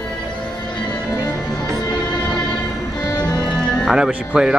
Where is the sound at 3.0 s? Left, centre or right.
Left.